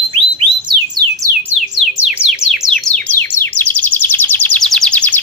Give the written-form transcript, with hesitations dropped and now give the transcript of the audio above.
(no speech)